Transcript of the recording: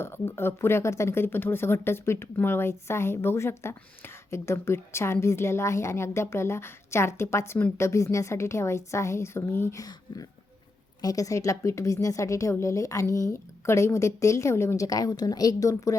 पुऱ्या करताना कधी पण थोडंसं घट्टच पीठ मळवायचं आहे. बघू शकता एकदम पीठ छान भिजलेलं आहे आणि अगदी आपल्याला 4 ते 5 मिनटं भिजण्यासाठी ठेवायचं आहे. सो मी एका साईडला पीठ भिजण्यासाठी ठेवलेलं आहे आणि कढईमध्ये तेल ठेवले, म्हणजे काय होतं ना, 1-2 पुऱ्या.